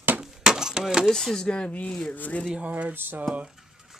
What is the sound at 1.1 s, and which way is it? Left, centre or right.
Speech, centre.